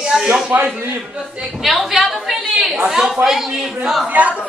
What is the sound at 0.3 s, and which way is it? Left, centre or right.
Speech, right.